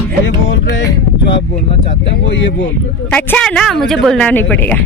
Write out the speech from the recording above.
ये बोल रहे हैं जो आप बोलना चाहते हैं वो ये बोल रहे हैं। अच्छा है ना, मुझे बोलना नहीं पड़ेगा।